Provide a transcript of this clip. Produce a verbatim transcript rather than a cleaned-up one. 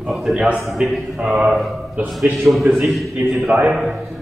Auf den ersten Blick, äh, das spricht schon für sich, G T drei.